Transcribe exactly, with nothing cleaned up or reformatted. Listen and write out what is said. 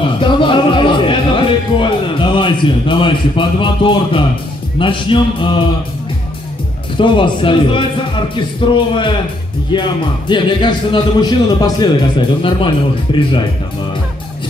Давай, давай. Это прикольно. Давайте, давайте, по два торта. Начнем. Э... Кто вас Это называется оркестровая яма. Не, мне кажется, надо мужчину напоследок оставить. Он нормально может прижать там. А...